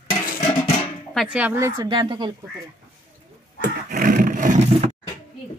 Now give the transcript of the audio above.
పచ్చి చేపలు తెచ్చి దాంతో కలుపుకోవాలి.